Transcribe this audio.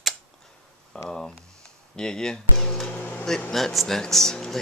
Yeah. Late night snacks.